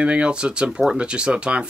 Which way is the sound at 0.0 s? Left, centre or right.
Centre.